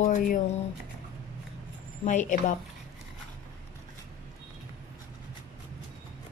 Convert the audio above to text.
Or yung may evap.